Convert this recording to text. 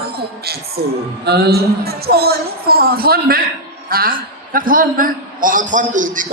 80 เออ โชว์ลูกคอ ท่อนไหม ฮะ สักท่อนไหม ขอเอาท่อนอื่นดีกว่า